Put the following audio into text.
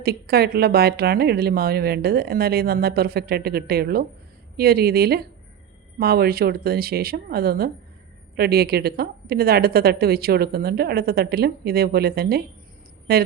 തിക്കായിട്ടുള്ള ബാറ്ററാണ് ഇഡ്ഡലി മാവിന് വേണ്ടത്. എന്നാലേ ഇത് നന്നായി പെർഫെക്റ്റായിട്ട് കിട്ടുകയുള്ളൂ. ഈ ഒരു രീതിയിൽ മാവ് ഒഴിച്ചു കൊടുത്തതിന് ശേഷം അതൊന്ന് റെഡിയാക്കി എടുക്കാം. പിന്നെ ഇത് അടുത്ത തട്ട് വെച്ച് കൊടുക്കുന്നുണ്ട്. അടുത്ത തട്ടിലും ഇതേപോലെ തന്നെ.